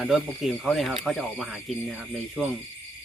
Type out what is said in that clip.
โดยปกติของเขาเนี่ยครับเขาจะออกมาหากินนะครับในช่วง